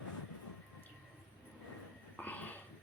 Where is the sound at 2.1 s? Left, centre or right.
Left.